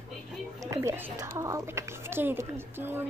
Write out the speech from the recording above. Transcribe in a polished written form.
They can be as tall, they can be skinny, they can be thin.